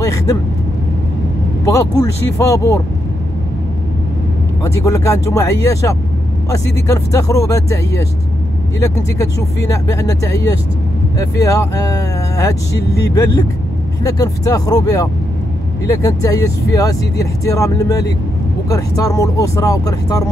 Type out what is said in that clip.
يخدم، بغى كل شيء فابور. غادي يقول لك أنتم عياشه، اسيدي كنفتخروا بهاد التعياشت. الا كنتي كتشوف فينا بان تعيشت فيها هاد الشيء اللي بان لك، حنا كنفتخروا بها. الا كانت تعيشت فيها سيدي الاحترام للملك، وكنحترموا الأسرة وكنحترموا.